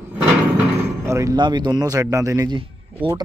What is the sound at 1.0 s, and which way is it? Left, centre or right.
Speech, right.